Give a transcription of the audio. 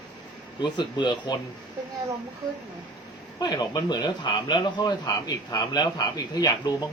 รู้สึกเบื่อคน เป็นไงลมขึ้นเหรอ ไม่หรอกมันเหมือนแล้วถามแล้วแล้วเขาไปถามอีกถามแล้วถามอีกถ้าอยากดู